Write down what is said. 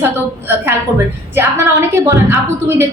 হয়তো খেয়াল করবেন যে আপনারা অনেকে বলেন, আপু তুমি দেখতে